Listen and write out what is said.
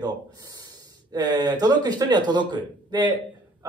ど、届く人には届く。で、